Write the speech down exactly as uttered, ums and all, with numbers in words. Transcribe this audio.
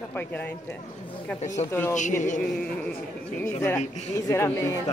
Poi chiaramente capitolo misera, miseramente.